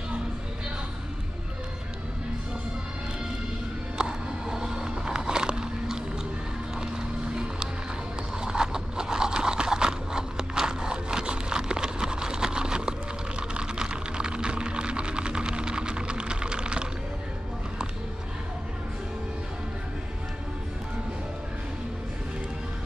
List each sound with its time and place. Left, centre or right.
4.0 s vehicle: centre
8.4 s a sound: centre
13.4 s typing: right